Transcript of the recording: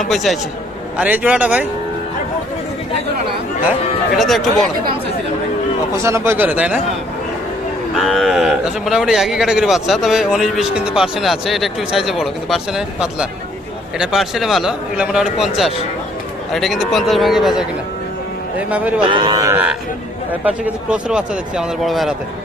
90 চাইছে। আর এই জোড়াটা ভাই? হ্যাঁ, এটা তো একটু বড়, 95 করে, তাই না? দর্শক, মোটামুটি একই ক্যাটাগরি বাচ্চা, তবে 19-20 কিন্তু পার্সেন্টে আছে। এটা একটু সাইজে বড়, কিন্তু পার্সেন্টে পাতলা। এটা পার্সেন্টে ভালো, এগুলো মোটামুটি 50। আর এটা কিন্তু 50 ভাঙে বেচা কিনা। এই মাপেরই বাচ্চা দেখছি। এর পাশে কিছু ক্রোসের বাচ্চা দেখছি আমাদের বড় ভাইয়ের হাতে।